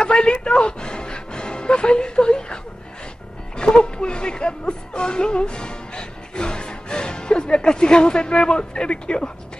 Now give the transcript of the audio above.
Rafaelito, Rafaelito, hijo. ¿Cómo pude dejarlo solo? Dios, Dios me ha castigado de nuevo, Sergio.